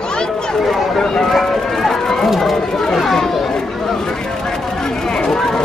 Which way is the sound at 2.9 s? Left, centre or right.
Centre.